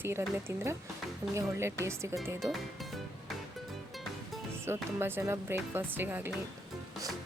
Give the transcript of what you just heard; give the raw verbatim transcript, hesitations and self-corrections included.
ಇರೋದನ್ನೇ ತಿಂದರೆ ನಮಗೆ ಒಳ್ಳೆ ಟೇಸ್ಟ್ ಸಿಗುತ್ತೆ ಇದು. ಸೊ ತುಂಬ ಜನ ಬ್ರೇಕ್ಫಾಸ್ಟಿಗಾಗಲಿ.